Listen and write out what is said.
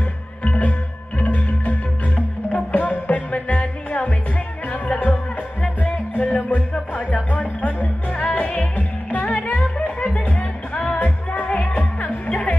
คบกันมานานไม่ยอมไม่ใช่นามสกุลและเละชลมุนก็พอจะอ่อนทนไหว มารับพระเธอจะถอดใจทำใจ